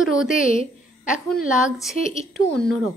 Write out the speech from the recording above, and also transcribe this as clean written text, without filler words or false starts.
রোদে এখন লাগছে একটু অন্যরকম।